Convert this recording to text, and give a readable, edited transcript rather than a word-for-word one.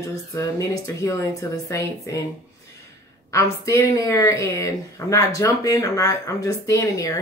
Angels to minister healing to the saints. And I'm standing there and I'm not jumping. I'm just standing there.